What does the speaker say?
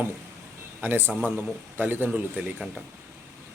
అనే సంబంధము తల్లిదండ్రులు తెలియకంట.